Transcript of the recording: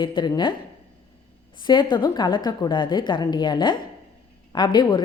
சேர்த்துருங்க. சேர்த்ததும் கலக்கக்கூடாது கரண்டியால். அப்படியே ஒரு